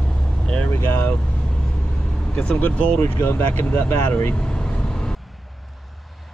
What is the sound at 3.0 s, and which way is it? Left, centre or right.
Speech, left.